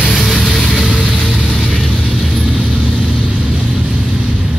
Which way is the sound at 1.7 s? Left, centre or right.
Centre.